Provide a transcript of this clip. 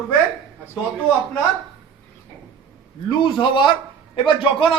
করবেন তত আপনার লুজ হওয়ার। এবার যখন।